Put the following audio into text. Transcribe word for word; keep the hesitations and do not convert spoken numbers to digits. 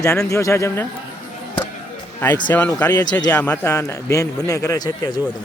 આનંદ થયો છે આજે અમને. આ એક સેવાનું કાર્ય છે જે આ માતા અને બેન બંને કરે છે. ત્યાં જુઓ તમે.